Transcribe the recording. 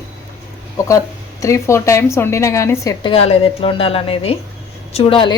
ఒక 3-4 టైమ్స్ వండినా కానీ సెట్ కాలేదు ఎట్లా వండాలనేది చూడాలి.